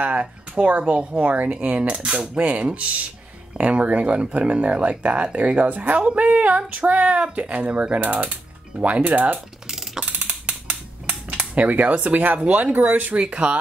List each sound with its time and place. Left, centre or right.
0.0 s speech: right
2.3 s speech: right
10.1 s mechanisms: right
11.5 s speech: right
13.2 s speech: right